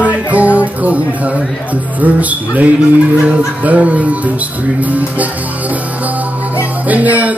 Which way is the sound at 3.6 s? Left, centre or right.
Right.